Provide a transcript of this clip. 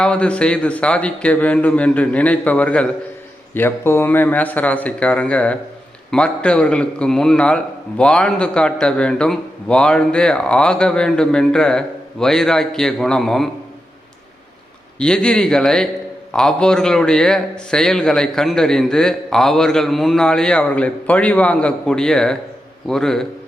செய்து சாதிக்க வேண்டும் என்று நினைப்பவர்கள் எப்பவுமே மேசராசிக்காரங்க மற்றவர்களுக்கு முன்னால் வாழ்ந்து காட்ட வேண்டும், வாழ்ந்தே ஆக வேண்டும் என்ற வைராக்கிய குணமும், எதிரிகளை அவர்களுடைய செயல்களை கண்டறிந்து அவர்கள் முன்னாலேயே அவர்களை பழிவாங்கக்கூடிய ஒரு